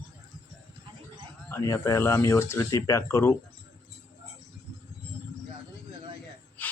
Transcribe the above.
आणि आता याला आम्ही व्यवस्थित पॅक करू.